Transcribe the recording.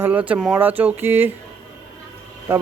হলো হচ্ছে মরা চৌকি।